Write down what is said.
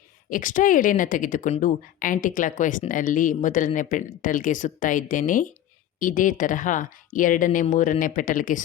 Extra ಎಳೆನ ತೆಗೆದುಕೊಂಡು ಆ್ಯಂಟಿ clock ವೈಸ್ನಲ್ಲಿ ಮೊದಲನೇ ಪೆಟಲ್ಗೆ ಸುತ್ತಾ ಇದ್ದೇನೆ. ಇದೇ ತರಹ ಎರಡನೇ, ಮೂರನೇ ಪೆಟಲ್ಗೆ.